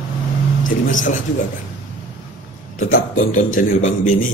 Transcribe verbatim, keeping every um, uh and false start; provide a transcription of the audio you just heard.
Jadi masalah juga kan. Tetap tonton channel Bang Benny.